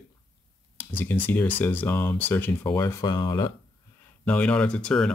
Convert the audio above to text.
As you can see there, it says searching for Wi-Fi and all that. Now, in order to turn